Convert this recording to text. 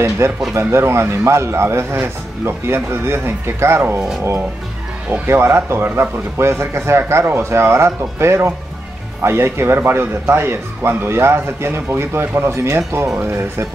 Vender por vender un animal. A veces los clientes dicen qué caro o qué barato, ¿verdad? Porque puede ser que sea caro o sea barato, pero ahí hay que ver varios detalles. Cuando ya se tiene un poquito de conocimiento, se